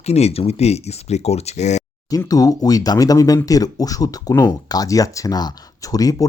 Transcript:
কিনে জমিতে স্প্রে করছে, কিন্তু ওই দামি দামি ব্র্যান্ডের ওষুধ কোনো কাজে আসছে না, ছড়িয়ে।